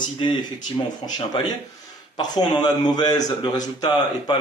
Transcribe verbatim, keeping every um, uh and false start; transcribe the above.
idées, effectivement, on franchit un palier. Parfois, on en a de mauvaises, le résultat n'est pas